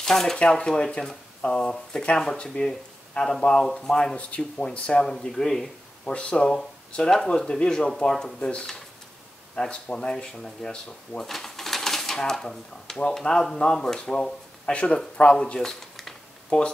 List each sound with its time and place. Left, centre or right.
0.0 s speech: centre
5.0 s speech: centre
6.0 s speech: left
9.6 s speech: left
14.7 s speech: left
15.6 s a sound: centre
16.4 s speech: left